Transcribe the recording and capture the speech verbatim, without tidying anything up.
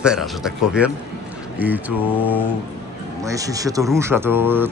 Sfera, że tak powiem. I tu, no jeśli się to rusza, to.